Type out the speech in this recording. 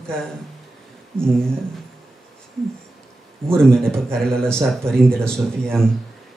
Ca urmele pe care le-a lăsat Părintele Sofian.